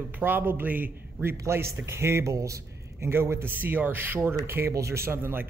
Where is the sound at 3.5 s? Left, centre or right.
Right.